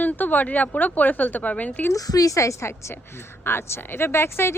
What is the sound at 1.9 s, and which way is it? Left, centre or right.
A woman's voice, left.